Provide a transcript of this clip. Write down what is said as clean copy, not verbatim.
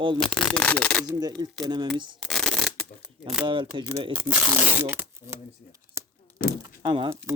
Olmasını bekliyoruz. Bizim de ilk denememiz. Yani daha evvel tecrübe etmişliğimiz yok. Ama bu